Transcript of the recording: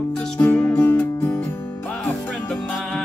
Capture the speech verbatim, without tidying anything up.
To school by a friend of mine.